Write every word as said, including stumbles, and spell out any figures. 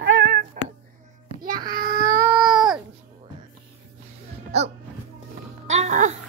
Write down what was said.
Yeah. Oh. Ah.